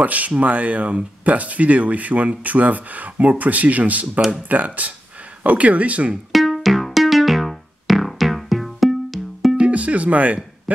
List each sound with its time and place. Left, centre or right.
0.0 s speech: right
6.3 s music: centre
9.6 s music: right